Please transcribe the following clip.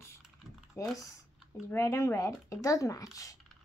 This is red and red. It does match.